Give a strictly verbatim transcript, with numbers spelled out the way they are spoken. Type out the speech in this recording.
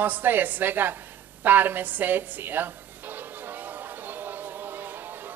Ostaje svega par meseci, jel?